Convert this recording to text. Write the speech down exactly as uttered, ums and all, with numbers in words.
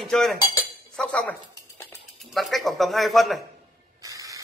Mình chơi này, sóc xong này, đặt cách khoảng tầm hai phân này.